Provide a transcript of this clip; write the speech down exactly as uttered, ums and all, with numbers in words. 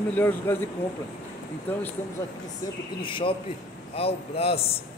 Melhores lugares de compra. Então estamos aqui sempre aqui no Shopping Albras.